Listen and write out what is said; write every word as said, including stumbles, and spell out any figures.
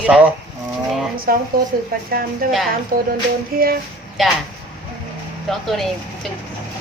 เสาอ๋อ สองตัวถือประจำแต่ว่า จ้ะ สามตัวโดนโดนๆเที่ย จ้ะสองตัวนี้ถึง